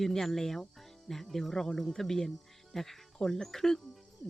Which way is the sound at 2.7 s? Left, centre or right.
Centre.